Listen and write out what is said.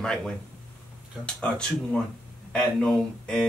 Nightwing. Okay. 2-1 at Nome. And.